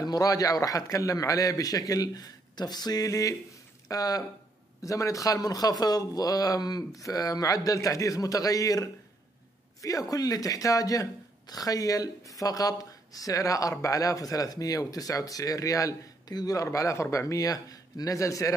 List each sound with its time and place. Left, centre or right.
0.0 s speech: left